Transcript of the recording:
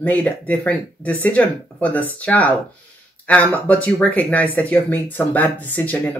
made a different decision for this child. But you recognize that you have made some bad decision in the